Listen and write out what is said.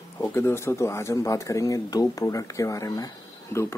Okay दोस्तों, तो आज हम बात करेंगे दो प्रोडक्ट के बारे में। दो।